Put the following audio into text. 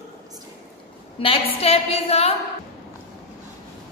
Next step is a